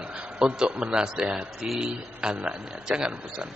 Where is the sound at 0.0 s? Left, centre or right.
Centre.